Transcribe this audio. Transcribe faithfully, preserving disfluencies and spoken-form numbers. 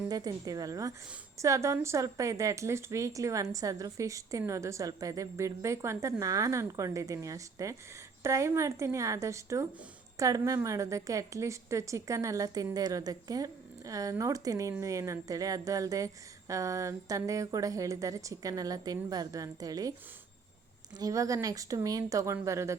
ತಿಂದೇ ತಿಂತೀವಲ್ವ, ಸೊ ಅದೊಂದು ಸ್ವಲ್ಪ ಇದೆ. At least weekly once ಆದರೂ ಫಿಶ್ ತಿನ್ನೋದು ಸ್ವಲ್ಪ ಇದೆ, ಬಿಡಬೇಕು ಅಂತ ನಾನು ಅಂದ್ಕೊಂಡಿದ್ದೀನಿ ಅಷ್ಟೇ. ಟ್ರೈ ಮಾಡ್ತೀನಿ ಆದಷ್ಟು ಕಡಿಮೆ ಮಾಡೋದಕ್ಕೆ, ಅಟ್ಲೀಸ್ಟ್ ಚಿಕನೆಲ್ಲ ತಿನ್ನದೇ ಇರೋದಕ್ಕೆ ನೋಡ್ತೀನಿ ಇನ್ನು ಏನಂತೇಳಿ. ಅದು ಅಲ್ಲದೆ ತಂದೆಯು ಕೂಡ ಹೇಳಿದ್ದಾರೆ ಚಿಕನೆಲ್ಲ ತಿನ್ನಬಾರ್ದು ಅಂಥೇಳಿ. ಇವಾಗ ನೆಕ್ಸ್ಟ್ ಮೀನು ತೊಗೊಂಡು ಬರೋದಕ್ಕೆ.